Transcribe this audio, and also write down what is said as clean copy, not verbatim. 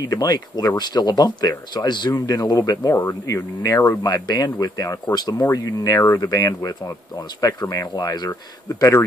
To mic, well, there was still a bump there. So I zoomed in a little bit more, you know, narrowed my bandwidth down. Of course, the more you narrow the bandwidth on a spectrum analyzer, the better